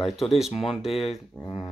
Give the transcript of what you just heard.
Right, today is Monday,